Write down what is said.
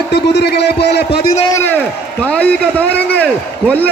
കുതിരകളെ പോലെ 14 കായിക താരങ്ങൾ കൊല്ലം.